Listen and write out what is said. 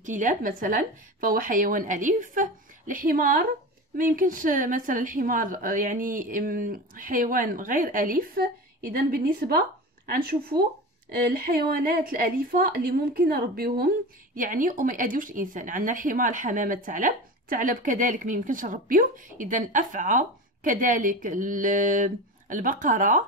الكلاب مثلا فهو حيوان أليف. الحمار ما يمكنش مثلا الحمار يعني حيوان غير أليف. إذا بالنسبة غنشوفوا الحيوانات الأليفة اللي ممكن نربيهم يعني وما يأذيوش الإنسان. عندنا الحمار، الحمامة، الثعلب. الثعلب كذلك ما يمكنش نربيوه. إذا أفعى كذلك البقرة.